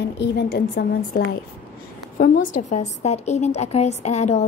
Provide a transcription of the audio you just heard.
An event in someone's life. For most of us, that event occurs in adulthood.